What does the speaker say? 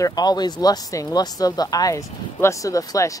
They're always lusting, lust of the eyes, lust of the flesh.